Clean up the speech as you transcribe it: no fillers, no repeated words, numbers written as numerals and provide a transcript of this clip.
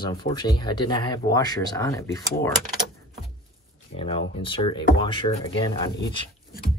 Unfortunately, I did not have washers on it before. And I'll insert a washer again on each.